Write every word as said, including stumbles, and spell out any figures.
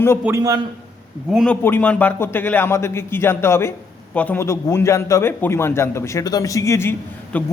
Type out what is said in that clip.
ও পরিমাণ গুণ ও পরিমাণ বার করতে গেলে আমাদেরকে কি জানতে হবে? প্রথমত গুণ জানতে হবে, পরিমাণ জানতে হবে, সেটা তো আমি শিখিয়েছি। তো।